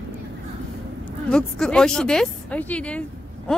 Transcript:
Looks good. 美味しいです。美味しいです。